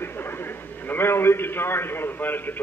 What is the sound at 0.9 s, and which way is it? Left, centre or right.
A man's voice, left.